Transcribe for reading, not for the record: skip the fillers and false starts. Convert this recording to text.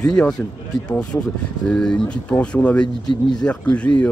Hein, c'est une petite pension, c'est une petite pension d'invalidité de misère que j'ai.